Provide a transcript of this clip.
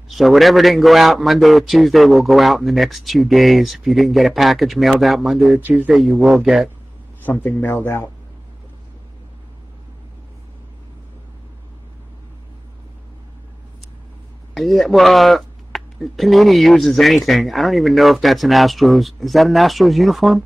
So whatever didn't go out Monday or Tuesday will go out in the next 2 days. If you didn't get a package mailed out Monday or Tuesday, you will get something mailed out. Yeah, well, Panini uses anything. I don't even know if that's an Astros. Is that an Astros uniform?